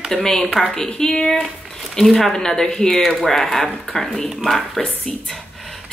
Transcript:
The main pocket here, and you have another here where I have currently my receipt.